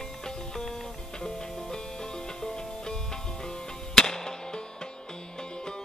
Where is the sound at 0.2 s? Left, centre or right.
Centre.